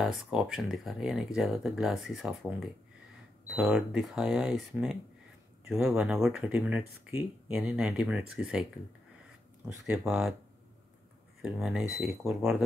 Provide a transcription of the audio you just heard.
Glass का option दिखा रहा है, यानी कि ज़्यादातर ग्लास ही साफ़ होंगे। थर्ड दिखाया इसमें जो है 1 आवर 30 मिनट्स की, यानी 90 मिनट्स की साइकिल। उसके बाद फिर मैंने इसे एक और बार।